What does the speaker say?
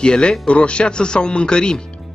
Piele, roșeață sau mâncărimi.